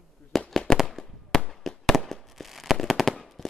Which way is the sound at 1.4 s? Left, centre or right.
Centre.